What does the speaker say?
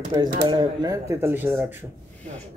Price দাঁড়ায় আপনার 43,800।